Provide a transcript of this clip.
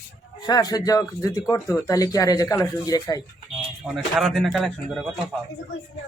সাহায্য যদি করতো তাহলে কি আর এই যে কালো সঙ্গী খাই। অনেক সারাদিনে কালেকশন করে কত পাও?